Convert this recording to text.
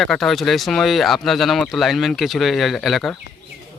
কাটা হয়েছিল এই সময় আপনার জানা মতো লাইনম্যান কে ছিল এই এলাকার?